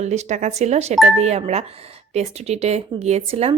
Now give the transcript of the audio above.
40 টাকা ছিল, সেটা দিয়ে আমরা টেস্টিতে গিয়েছিলাম।